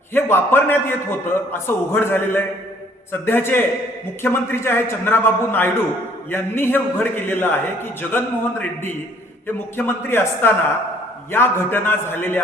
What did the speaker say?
हे वापरण्यात येत होतं असं उघड झालेलं आहे. सध्याचे मुख्यमंत्री जे आहेत चंद्राबाबू नायडू यांनी हे उघड केलेलं आहे की जगनमोहन रेड्डी हे मुख्यमंत्री असताना या घटना झालेल्या.